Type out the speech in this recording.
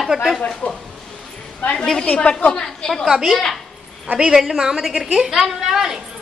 కొట్టు. దివిటి పట్టుకో పట్టుకో. అభి అభి వెళ్ళు మామ దగ్గరికి. రావాలి.